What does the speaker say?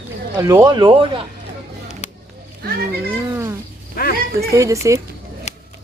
โหลโหลจ้ะ ดูสิดูสิ